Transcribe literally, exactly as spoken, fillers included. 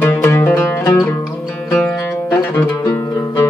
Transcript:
(no speech)